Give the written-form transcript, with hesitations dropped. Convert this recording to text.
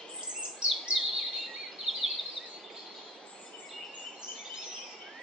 (no speech)